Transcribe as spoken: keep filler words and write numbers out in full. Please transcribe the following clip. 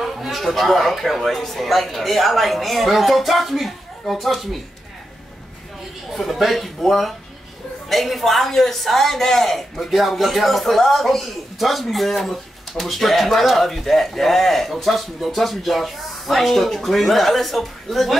I'm gonna stretch you out. I don't care what you saying. Like, yeah, I like man. But don't, don't touch me. Don't touch me. For the bake you, boy. Make me for I'm your son, Dad. But get out, get out my face. Love me. Don't touch me, man. I'm gonna I'm gonna stretch you right out. I love you, Dad. Dad. Don't touch me. Don't touch me, Josh. I'm gonna stretch you clean out. Look, I look so look.